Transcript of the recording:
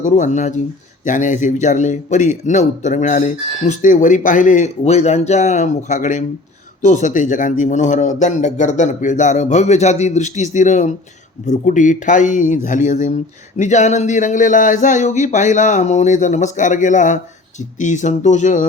करू अन्नाची? त्याने असे विचारले, परी न उत्तर मिळाले. नुसते वरी पाहिले उभयतांच्या मुखाकडे. तो सतेज कांती मनोहर, दंड गर्दन पिळदार, भव्य छाती दृष्टी स्थिर, भ्रुकुटी ठाई झाली असे. निजानंदी रंगलेला ऐसा योगी पाहिला, मौनेचा नमस्कार केला, चित्ती संतोष.